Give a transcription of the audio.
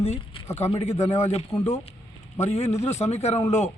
ఆ కమిటీకి ధన్యవాదాలు చెప్పుకుంటూ, మరియు ఈ నిధుల సమీకరణలో.